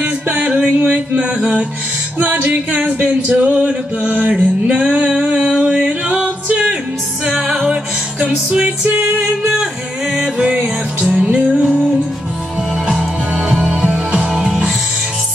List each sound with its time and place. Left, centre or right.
0.0 s music: right
2.1 s music: right
6.0 s music: right
7.7 s music: right
10.1 s music: centre
13.3 s music: centre